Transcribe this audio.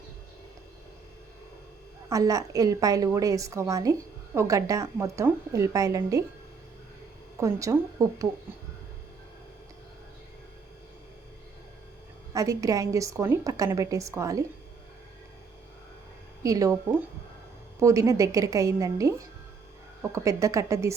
అలా ఎల్లిపాయలు కూడా వేసుకోవాలి. ఒక గడ్డ మొత్తం ఎల్లిపాయలండి. కొంచెం ఉప్పు, అది గ్రైండ్ చేసుకొని పక్కన పెట్టేసుకోవాలి. ఈలోపు పుదీనా దగ్గరికి అయిందండి. ఒక పెద్ద కట్ట.